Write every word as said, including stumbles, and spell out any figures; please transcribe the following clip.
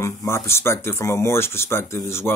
My perspective, from a Moorish perspective, as well.